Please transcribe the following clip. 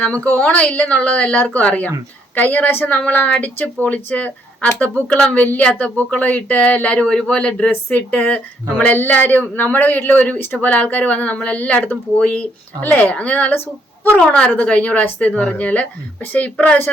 നമുക്ക് ഓണം ഇല്ലെന്നുള്ളത് എല്ലാവർക്കും അറിയാം. കഴിഞ്ഞ പ്രാവശ്യം നമ്മൾ അടിച്ച് പൊളിച്ച് അത്തപ്പൂക്കളം, വലിയ അത്തപ്പൂക്കളം ഇട്ട് എല്ലാരും ഒരുപോലെ ഡ്രസ്സ് ഇട്ട് നമ്മളെല്ലാരും നമ്മുടെ വീട്ടിൽ ഒരു ഇഷ്ടംപോലെ ആൾക്കാർ വന്ന് നമ്മളെല്ലായിടത്തും പോയി അല്ലേ? അങ്ങനെ നല്ല സൂപ്പർ ഓണമായിരുന്നു കഴിഞ്ഞ പ്രാവശ്യത്തെ എന്ന് പറഞ്ഞാല്. പക്ഷെ ഇപ്രാവശ്യം.